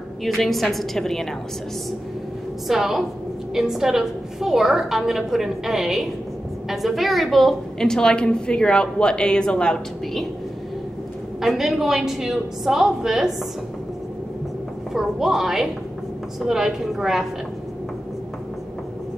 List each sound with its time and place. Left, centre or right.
0.2 s a woman's voice: centre
2.7 s a woman's voice: centre
7.8 s a woman's voice: centre
11.4 s a woman's voice: centre
14.9 s a woman's voice: centre